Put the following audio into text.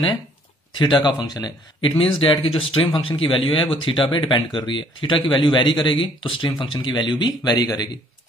है, थीटा का फंक्शन है। It means that कि जो स्ट्रीम फंक्शन की वैल्यू है वो थीटा पे डिपेंड कर रही है। थीटा की वैल्यू वेरी करेगी तो स्ट्रीम फंक्शन की वैल्यू भी वेरी करेगी।